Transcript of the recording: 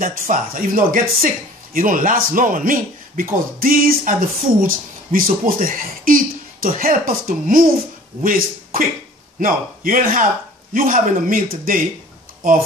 That fast. Even though I get sick, it don't last long on me, because these are the foods we're supposed to eat to help us to move waste quick. Now, you having a meal today of